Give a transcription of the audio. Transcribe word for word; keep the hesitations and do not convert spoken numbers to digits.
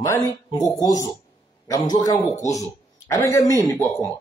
Mani ngokozo ngamjoka ngokozo abenge mimi bwa.